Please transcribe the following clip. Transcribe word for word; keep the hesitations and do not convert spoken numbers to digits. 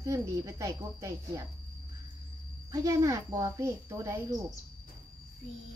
ขึ้นดีไปไต่กบไต่เขียด พญานาคบอกเลขตัวใดลูก สี่